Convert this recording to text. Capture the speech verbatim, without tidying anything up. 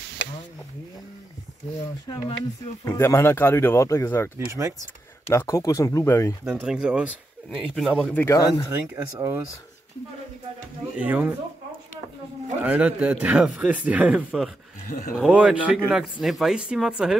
Der Mann hat gerade wieder Worte gesagt. Wie schmeckt's? Nach Kokos und Blueberry. Dann trink sie aus. Nee, ich bin aber vegan. Dann trink es aus. Junge. Alter, der, der frisst die einfach rohe Chicken Nuggets. Ne, beißt die mal zur Hälfte.